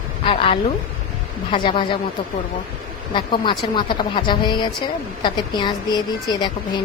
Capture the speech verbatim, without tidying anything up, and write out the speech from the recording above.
আর আলু ভাজা ভাজা মতো করব। দেখো মাছের মাথাটা ভাজা হয়ে গেছে, তাতে পেঁয়াজ দিয়ে দিয়েছি। দেখো।